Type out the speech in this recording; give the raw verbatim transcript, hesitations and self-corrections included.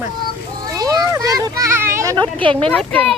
โอ้แม่นุชแม่นุชเก่งแม่นุชเก่ง